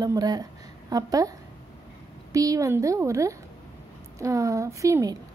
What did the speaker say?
முறை. அப்போ பி வந்து ஒரு ஃபீமேல்.